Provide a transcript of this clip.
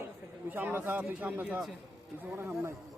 তুই সামনে চা, তুই সামনে চা, কিছু কোনো হাম নাই।